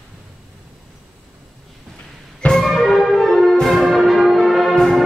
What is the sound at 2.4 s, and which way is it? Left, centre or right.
Music, centre.